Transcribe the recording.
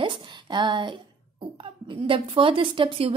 In the further steps you